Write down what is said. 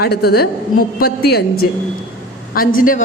അടുത്തത് 35. 5-ന്റെ.